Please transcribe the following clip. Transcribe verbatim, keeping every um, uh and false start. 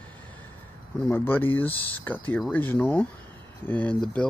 One of my buddies got the original, and the bell.